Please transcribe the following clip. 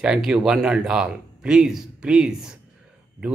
Thank you one and all. Please, please.